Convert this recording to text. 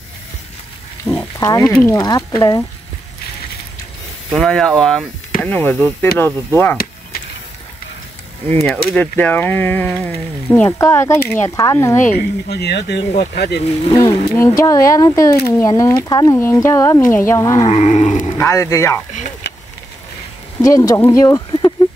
Nhà thá nhiều áp lên. Tụi nó giờ anh nó phải tụi tết đâu tụi tôi. Nhà ư được tiêu. Nhà có gì nhà thá nữa. Có gì đó từ ngọt thá thì. Ừ, nhưng chơi á nó từ nhà nó thá nó nhưng chơi á mình nhà dâu nó nè. Thá thì dâu. Dân trọng vô.